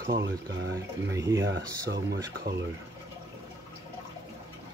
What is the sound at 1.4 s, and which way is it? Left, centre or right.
Speech, right.